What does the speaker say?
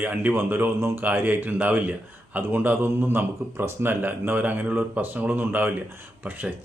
അണ്ടി പന്തലോ ഒന്നും കാര്യമായിട്ട് ഉണ്ടാവില്ല. അതുകൊണ്ട് അതൊന്നും നമുക്ക് പ്രശ്നമല്ല. ഇന്നവരെ അങ്ങനെയുള്ള ഒരു പ്രശ്നങ്ങളൊന്നും ഉണ്ടാവില്ല. പക്ഷേ